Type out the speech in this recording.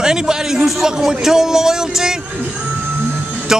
Anybody who's fucking with Tone Loyalty, don't.